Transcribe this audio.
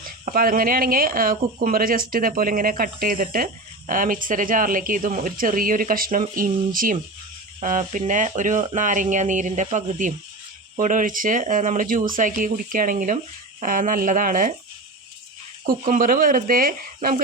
അപ്പോൾ അങ്ങനെയാണെങ്കിൽ cucumber just ഇതേപോലെ ഇങ്ങനെ കട്ട് ചെയ്തിട്ട് മിക്സർ ജാറിലേക്ക് ഇതും ഒരു ചെറിയൊരു കഷ്ണം ഇഞ്ചിയും പിന്നെ ഒരു നാരങ്ങ നീരിന്റെ പകുതിയും കൂടെ ഒഴിച്ച് നമ്മൾ ജ്യൂസാക്കി കുടിക്കുകയാണെങ്കിലും നല്ലതാണ്. കുക്കുംബർ വെറുതെ നമുക്ക്.